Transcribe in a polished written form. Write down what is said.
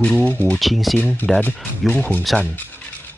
Guru Wu Qingxin dan Yung Hung San.